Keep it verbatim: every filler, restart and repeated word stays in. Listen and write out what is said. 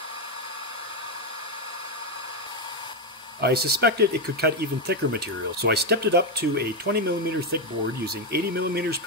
I suspected it could cut even thicker material, so I stepped it up to a twenty millimeter thick board using eighty millimeters.